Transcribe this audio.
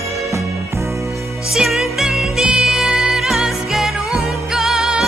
Si entendieras que nunca.